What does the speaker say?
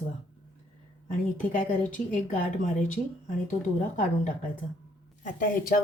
आणि इथे काय करायची, एक गाठ मारायची आणि तो दोरा काढून टाकायचा. आता ह्याच्या.